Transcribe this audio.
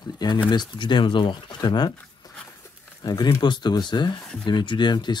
Ya'ni Mestni juda ham uzoq vaqt kutaman. Green Postda bo'lsa, demak, juda ham tez.